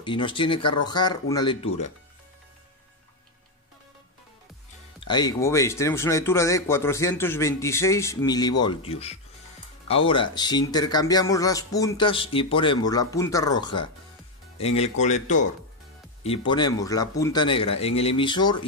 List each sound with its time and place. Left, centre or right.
0.0 s speech: centre
5.0 s speech: centre